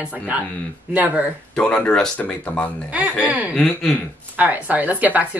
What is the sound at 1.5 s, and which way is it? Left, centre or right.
Speech, centre.